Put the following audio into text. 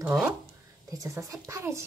더 데쳐서 새파래지.